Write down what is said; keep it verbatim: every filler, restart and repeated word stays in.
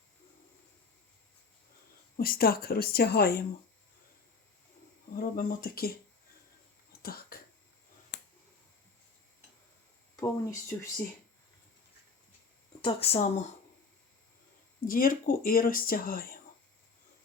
Ось так розтягаємо. Робимо такі, отак. Повністю всі так само дірку і розтягаємо.